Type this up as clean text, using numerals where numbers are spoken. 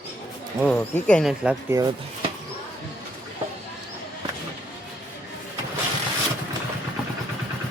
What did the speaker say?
ઓહો, કી કઈ નથી લાગતી હવે તો.